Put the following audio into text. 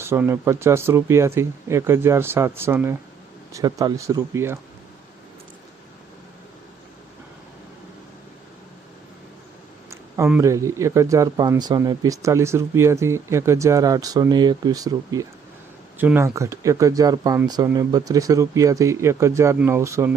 850 રૂપિયાથી 1746 રૂપિયા. અમરેલી 1545 રૂપિયાથી 1821 રૂપિયા. જુનાગઢ 1532 રૂપિયાથી 1900.